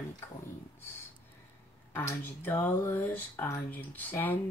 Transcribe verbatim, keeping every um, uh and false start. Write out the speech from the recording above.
Coins. A hundred dollars, a hundred cents.